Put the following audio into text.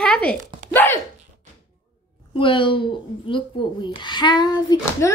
Have it. Well, look what we have. No.